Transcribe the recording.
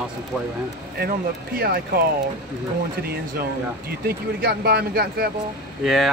Awesome play by him. And on the PI call going to the end zone, do you think you would have gotten by him and gotten to that ball? Yeah.